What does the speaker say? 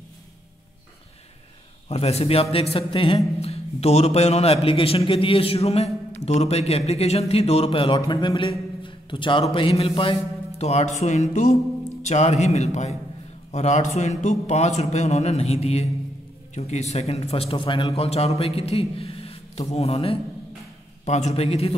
और वैसे भी आप देख सकते हैं 2 रुपये उन्होंने एप्लीकेशन के दिए शुरू में, 2 रुपये की एप्लीकेशन थी, 2 रुपये अलॉटमेंट में मिले, तो 4 रुपये ही मिल पाए, तो 800 इंटू 4 ही मिल पाए। और 800 इंटू 5 रुपये उन्होंने नहीं दिए, क्योंकि सेकंड फर्स्ट और फाइनल कॉल 4 रुपये की थी, तो वो उन्होंने 5 रुपये की थी, तो।